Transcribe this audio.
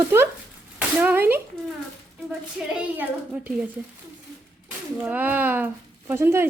তোর নেওয়া হয়নি? না, এবার ছেড়েই গেল। ও ঠিক আছে। বাহ, পছন্দ হয়েছে।